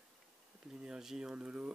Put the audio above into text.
L'énergie en holo.